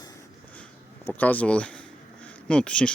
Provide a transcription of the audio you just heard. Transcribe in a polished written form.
Показували. Ну, точніше,